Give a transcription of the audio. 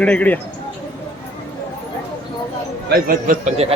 इकडे इकडे या. बस बस बस, पंखे.